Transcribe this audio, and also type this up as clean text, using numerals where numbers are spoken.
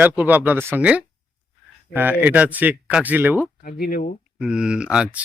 Share করবো আপনাদের সঙ্গে। এটা হচ্ছে কাগজি লেবু। কাগজি লেবু। আচ্ছা।